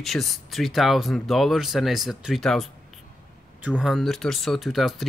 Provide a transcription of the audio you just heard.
Reaches $3,000 and is at 3,200 or so, 2,300.